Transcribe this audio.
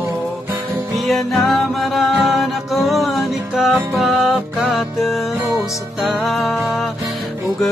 Piyanamaran akn i kapakateros ta.